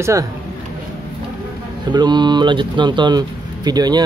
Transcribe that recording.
Sebelum lanjut nonton videonya,